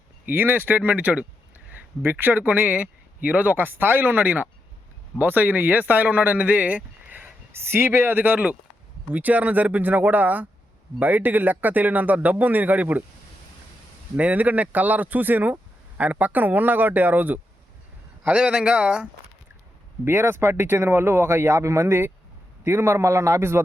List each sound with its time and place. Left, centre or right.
0.3 s speech: right
14.2 s speech: right
18.3 s speech: centre
20.1 s speech: right